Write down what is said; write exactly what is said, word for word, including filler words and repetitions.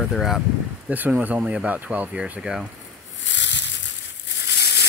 Further up. This one was only about twelve years ago.